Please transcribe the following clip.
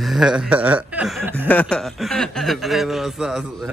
Look at the sauce.